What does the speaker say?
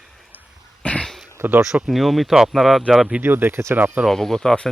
তো দর্শক, নিয়মিত আপনারা যারা ভিডিও দেখেছেন আপনারা অবগত আছেন।